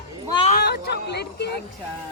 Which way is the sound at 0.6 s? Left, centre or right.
Left.